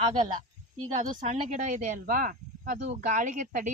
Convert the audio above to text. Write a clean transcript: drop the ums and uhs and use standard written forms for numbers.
ಆಗಲ್ಲ. ಈಗ ಅದು ಸಣ್ಣ ಗಿಡ ಇದೆ ಅಲ್ವಾ, ಅದು ಗಾಳಿಗೆ ತಡಿ.